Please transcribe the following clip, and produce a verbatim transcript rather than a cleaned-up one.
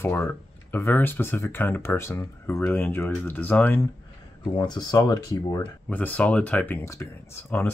For a very specific kind of person who really enjoys the design, who wants a solid keyboard with a solid typing experience. Honestly,